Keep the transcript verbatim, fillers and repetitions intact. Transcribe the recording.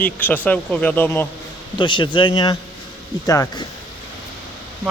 Krzesełko wiadomo do siedzenia i tak.